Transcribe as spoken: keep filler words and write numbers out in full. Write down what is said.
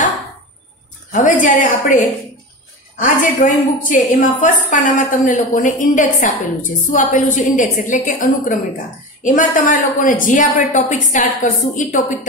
હવે જ્યારે આપણે આ જે ડ્રોઈંગ બુક છે એમાં ફર્સ્ટ પાનામાં તમને લોકોને ઇન્ડેક્સ આપેલું છે. શું આપેલું છે? ઇન્ડેક્સ, એટલે કે અનુક્રમિકા. એમાં તમારા લોકોને જે આપણે ટોપિક સ્ટાર્ટ કરશું એ ટોપિક.